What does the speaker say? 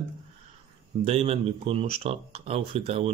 دايما بيكون مشتق أو في تأويل.